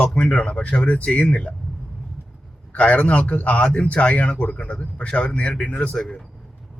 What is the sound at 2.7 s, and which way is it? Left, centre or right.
A man's voice, left.